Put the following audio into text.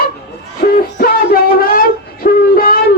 সুস্থ দেহ, সুন্দর।